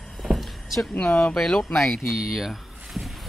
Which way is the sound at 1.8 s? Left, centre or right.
Centre.